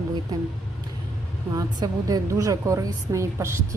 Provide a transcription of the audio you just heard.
Робити. Це буде дуже корисний паштет.